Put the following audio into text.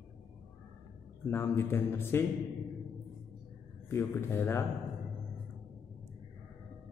नाम Jitendra Singh, PO Pithaida.